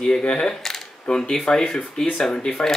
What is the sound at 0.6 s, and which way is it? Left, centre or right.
Camera, centre.